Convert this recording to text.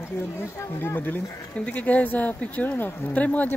Hindi madilim. Hindi kagaya sa picture, no? Try mo nga dyan.